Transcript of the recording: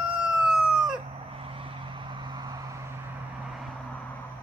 (no speech)